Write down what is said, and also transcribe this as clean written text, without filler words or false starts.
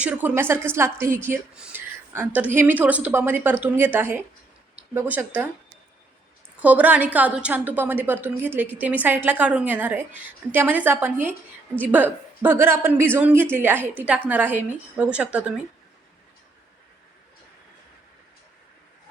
शिरखुर्म्यासारखीच लागते ही खीर. तर हे मी थोडंसं तुपामध्ये परतून घेत आहे. बघू शकता, खोबरं आणि काजू छान तुपामध्ये परतून घेतले की ते मी साईडला काढून घेणार आहे. आणि त्यामध्येच आपण ही जी भगर आपण भिजवून घेतलेली आहे ती टाकणार आहे मी. बघू शकता तुम्ही.